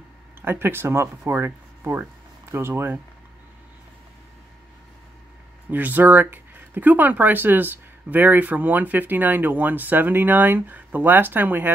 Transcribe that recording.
I'd pick some up before it goes away. Your Zurich. The coupon prices vary from $159 to $179. The last time we had